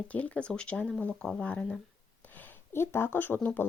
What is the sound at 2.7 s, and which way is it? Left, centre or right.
Speech, left.